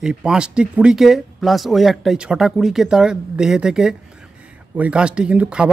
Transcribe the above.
এই 5টি কুড়িকে প্লাস ওই একটাই 6টা কুড়িকে তার দেহে থেকে ওই গাছটি কিন্তু খাবার।